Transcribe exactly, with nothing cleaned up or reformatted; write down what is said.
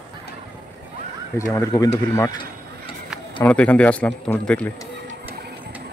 এই যে আমাদের গোবিন্দভিল মাঠ, আমরা তো এখান দিয়ে আসলাম, তোমরা দেখলে।